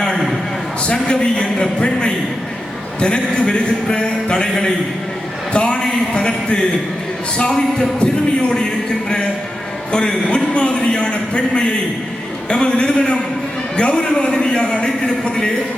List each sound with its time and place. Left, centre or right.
0.9 s a man's voice: left
9.9 s a man's voice: left